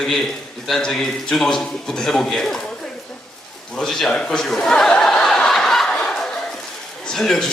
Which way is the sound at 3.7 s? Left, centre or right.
Centre.